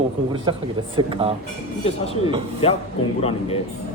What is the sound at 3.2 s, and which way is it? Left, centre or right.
Speech, centre.